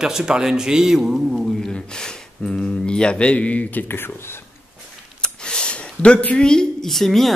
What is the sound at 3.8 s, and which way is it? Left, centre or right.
Speech, left.